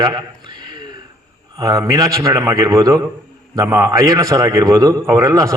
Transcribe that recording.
Meenakshi madam ಆಗಿರ್ಬೋದು, ನಮ್ಮ Ayyanna sir ಆಗಿರ್ಬೋದು, ಅವರೆಲ್ಲ ಸಹ.